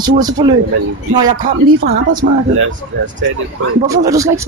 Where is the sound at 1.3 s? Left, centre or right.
Right.